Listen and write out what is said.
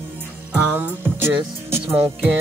I'm just smoking.